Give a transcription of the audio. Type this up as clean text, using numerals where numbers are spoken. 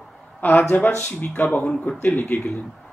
আজ আবার শিবিকা বহন করতে লেগে গেলেন।